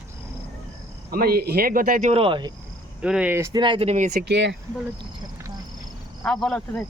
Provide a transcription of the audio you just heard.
ಅಮ್ಮ, ಹೇಗೆ ಗೊತ್ತಾಯ್ತು ಇವರು? ಎಷ್ಟು ದಿನ ಆಯಿತು ನಿಮಗೆ ಸಿಕ್ಕಿ? বলো তুমি।